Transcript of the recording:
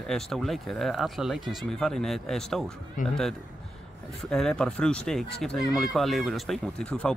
Er stór leikir. Alla leikinn sem við farin er stór. Þetta er bara 3 stig, skiptir ekki máli hvaða lið við erum að spila móti. Þú fá.